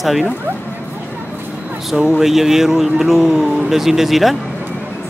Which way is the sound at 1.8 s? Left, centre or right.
Centre.